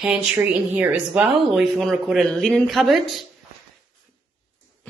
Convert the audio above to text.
Pantry in here as well, or if you want to record a linen cupboard.